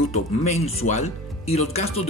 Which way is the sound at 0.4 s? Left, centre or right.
Centre.